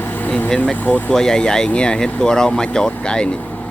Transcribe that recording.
นี่เห็นแมคโครตัวใหญ่ๆอย่างเงี้ยเห็นตัวเรามาจอดไกลนี่